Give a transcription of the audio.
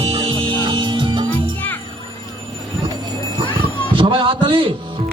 সবাই হাততালি।